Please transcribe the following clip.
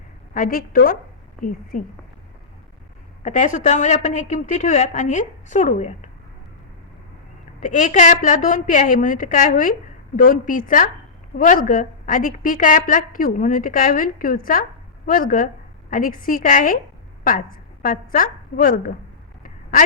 अधिक 2 AC. आता या सूत्रामध्ये आपण हे किमती ठेवूयात आणि हे सोडवूयात. तर ए काय आपला 2 पी आहे, म्हणून ते काय होईल? 2 पीचा वर्ग अधिक पी काय आपला क्यू, म्हणून ते काय होईल? क्यूचा वर्ग अधिक सी काय आहे? 5, 5चा वर्ग.